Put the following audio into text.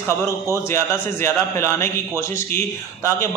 खबर को ज़्यादा से ज़्यादा फैलाने की कोशिश की ताकि।